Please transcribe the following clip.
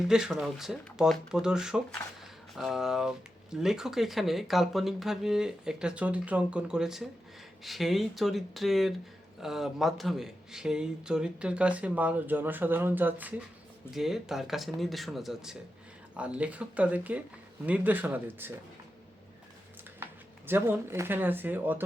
নির্দেশনা হচ্ছে পথ প্রদর্শক। লেখক এখানে কাল্পনিকভাবে একটা চরিত্র অঙ্কন করেছে। সেই চরিত্রের মাধ্যমে সেই চরিত্রের কাছে মানুষ, জনসাধারণ যাচ্ছে, যে তার কাছে নির্দেশনা যাচ্ছে, আর লেখক তাদেরকে নির্দেশনা দিচ্ছে। যেমন এখানে আছে অত।